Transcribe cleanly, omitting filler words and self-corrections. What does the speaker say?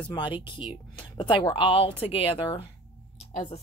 Mighty cute. But they were all together as a